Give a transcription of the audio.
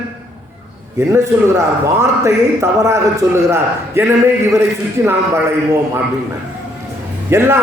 என்ன சொல்லுகிறார்? வார்த்தையை தவறாக சொல்லுகிறார். எனவே இவரை சுற்றி நாம் வளைவோம் அப்படின்னா எல்லாம்.